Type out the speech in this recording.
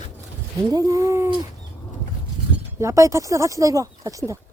댕댕아. 아빠 다친다, 다친다, 이리 와. 다친다.